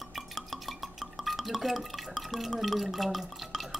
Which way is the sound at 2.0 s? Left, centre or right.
Centre.